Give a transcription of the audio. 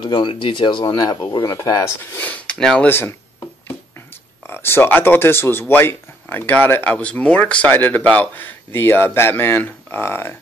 To go into details on that, but we're going to pass. Now listen, so I thought this was white. I got it. I was more excited about the Batman.